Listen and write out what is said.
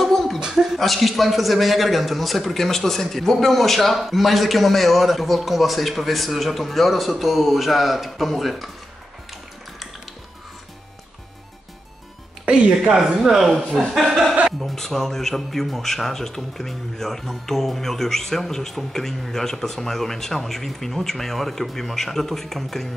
Bom, puto. Acho que isto vai-me fazer bem à garganta, não sei porquê, mas estou a sentir. Vou beber o meu chá, mais daqui a uma meia hora eu volto com vocês para ver se eu já estou melhor ou se eu estou já tipo para morrer. Aí, a casa, não, puto. Bom pessoal, eu já bebi o meu chá, já estou um bocadinho melhor. Não estou, meu Deus do céu, mas já estou um bocadinho melhor. Já passou mais ou menos, sei lá, uns 20 minutos, meia hora que eu bebi o meu chá. Já estou a ficar um bocadinho